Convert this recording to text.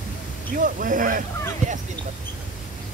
Pure. Weh, BTS din ba?